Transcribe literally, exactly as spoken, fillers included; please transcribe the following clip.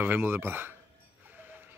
Vemos de.